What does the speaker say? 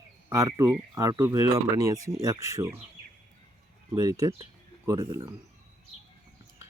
R2 value আমরা নিয়েছি 100, barricade করে দিলাম।